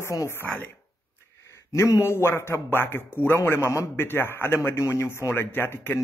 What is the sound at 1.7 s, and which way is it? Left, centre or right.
A man's voice, left.